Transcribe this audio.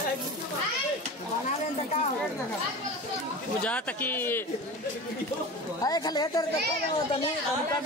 बुझाता कि। अरे खाली हेटर।